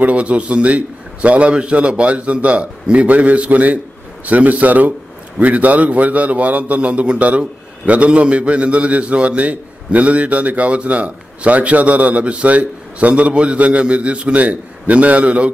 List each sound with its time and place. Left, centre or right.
0.0 s a man's voice: right